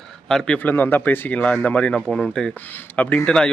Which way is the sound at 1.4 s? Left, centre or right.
Left.